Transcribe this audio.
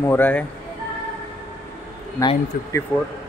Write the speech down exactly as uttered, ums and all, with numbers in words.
हो रहा है nine fifty four.